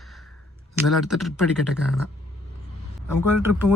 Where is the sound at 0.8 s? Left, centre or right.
Centre.